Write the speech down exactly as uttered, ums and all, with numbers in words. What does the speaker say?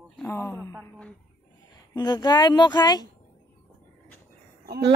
Oh. Ngagai mo khai.